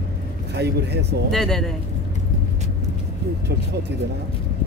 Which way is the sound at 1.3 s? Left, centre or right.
Centre.